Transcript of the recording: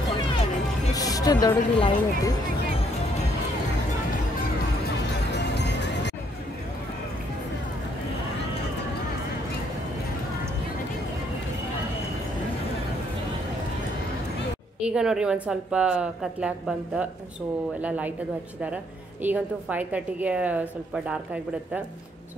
ಇಷ್ಟು ದೊಡ್ಡದು ಲೈನ್ ಐತಿ. ಈಗ ನೋಡ್ರಿ ಒಂದು ಸ್ವಲ್ಪ ಕತ್ಲ್ಯಾಕ ಬಂತ. ಸೊ ಎಲ್ಲ ಲೈಟ್ ಅದು ಹಚ್ಚಿದಾರೆ. ಈಗಂತೂ 5:30ಗೆ ಸ್ವಲ್ಪ ಡಾರ್ಕ್ ಆಗಿಬಿಡುತ್ತೆ. ಸೊ.